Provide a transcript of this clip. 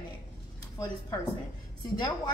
For this person. See, they're watching.